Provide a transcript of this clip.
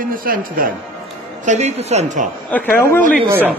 In the centre then. So leave the centre. Okay, I will leave the centre.